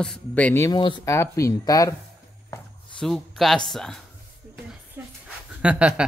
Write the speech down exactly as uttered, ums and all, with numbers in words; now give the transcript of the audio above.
Venimos a pintar su casa. Gracias.